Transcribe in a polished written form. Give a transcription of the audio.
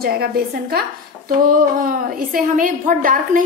जाएगा बेसन का। तो इसे हमें बहुत डार्क नहीं।